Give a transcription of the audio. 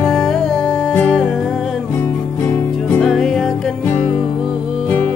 Jo ayah kanduang.